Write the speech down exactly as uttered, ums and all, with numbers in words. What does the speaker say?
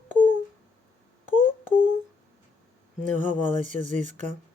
Ку, ку-ку, не вгавалася Зизка.